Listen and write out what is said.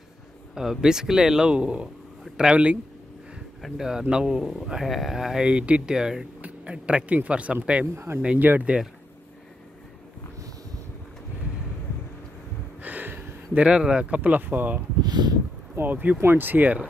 Basically, I love traveling, and now I did trekking for some time and enjoyed there. There are a couple of viewpoints here.